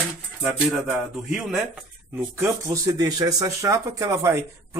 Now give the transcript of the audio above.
Na beira do rio, né? No campo, você deixa essa chapa que ela vai.